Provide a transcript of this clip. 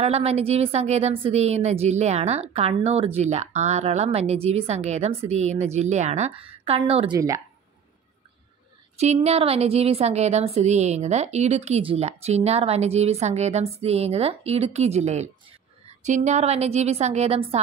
ആറളം വന്യജീവി സങ്കേതം സ്ഥിതി ചെയ്യുന്ന ജില്ലയാണ് കണ്ണൂർ ജില്ല. ആറളം വന്യജീവി സങ്കേതം സ്ഥിതി ചെയ്യുന്ന ജില്ലയാണ് കണ്ണൂർ ജില്ല. ചിന്നാർ വന്യജീവി സങ്കേതം സ്ഥിതി ചെയ്യുന്നത് ഇടുക്കി ജില്ല. ചിന്നാർ വന്യജീവി സങ്കേതം സ്ഥിതി ചെയ്യുന്നത് ഇടുക്കി ജില്ലയിൽ. ചിന്നാർ വന്യജീവി സങ്കേതം.